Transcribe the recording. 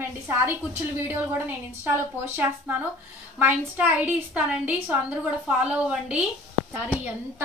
అండి. శారీ కుచ్చుల వీడియోలు కూడా నేను ఇన్స్టాలో పోస్ట్ చేస్తున్నాను. మా ఇన్స్టా ఐడి ఇస్తానండి, సో అందరూ కూడా ఫాలో అవ్వండి. శారీ ఎంత